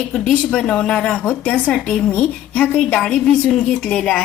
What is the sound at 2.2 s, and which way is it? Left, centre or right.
Speech, left.